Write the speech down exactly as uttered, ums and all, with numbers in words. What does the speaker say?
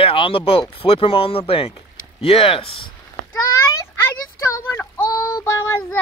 Yeah, on the boat. Flip him on the bank. Yes. Guys, I just stole one all by myself.